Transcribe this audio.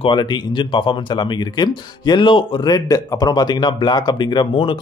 Quality, engine performance எல்லாமே இருக்கு. Yellow, red, அப்புறம் பார்த்தீங்கன்னா பிளாக் அப்படிங்கிற மூணு.